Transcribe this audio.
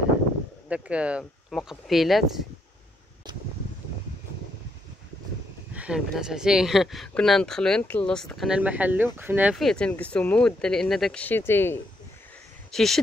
داك مقبلات. البنات عرفتي كنا ندخلو نطلو، صدقنا المحل اللي وقفنا فيه تنجلسو مده، لأن داكشي تيشد.